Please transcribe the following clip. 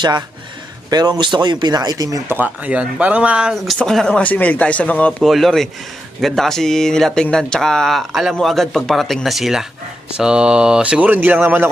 Siya. Pero ang gusto ko yung pinakaitim yung tuka. Ayan. Parang gusto ko lang kasi mahilig tayo sa mga off color eh. Ganda kasi nila tingnan. Tsaka alam mo agad pag parating na sila. So, siguro hindi lang naman ako.